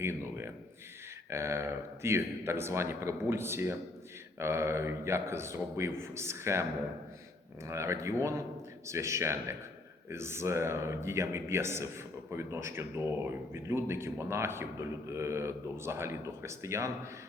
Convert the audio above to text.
Гинули. Ті так звані прибульці, як зробив схему Радіон, священник, з діями бісів по відношенню до відлюдників, монахів, взагалі до християн.